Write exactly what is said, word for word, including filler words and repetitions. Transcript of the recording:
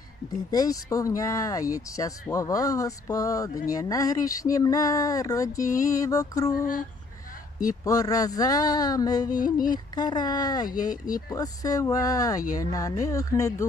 Диви, сповняється слово Господнє на грішнім народі вокруг. І поразами він їх карає, і посилає на них недуг.